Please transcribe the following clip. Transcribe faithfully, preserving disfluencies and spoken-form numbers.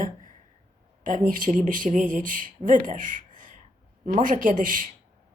Pewnie chcielibyście wiedzieć wy też. Może kiedyś.